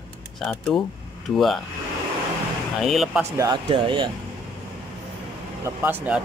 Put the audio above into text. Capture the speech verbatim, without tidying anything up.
Satu, dua. Nah, ini lepas nggak ada ya. Lepas nggak ada.